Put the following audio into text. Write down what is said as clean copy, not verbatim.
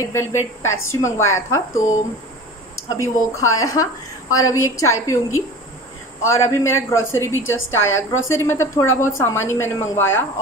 Velvet pastry मंगवाया था, तो अभी वो खाया और अभी एक चाय पीऊँगी। और अभी मेरा ग्रोसरी भी जस्ट आया। ग्रोसरी मतलब थोड़ा बहुत सामान ही मैंने मंगवाया।